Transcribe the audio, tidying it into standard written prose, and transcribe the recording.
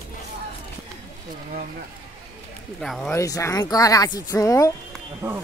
ଇଟା ହରିଶଙ୍କର ଆସିଛୁଁ।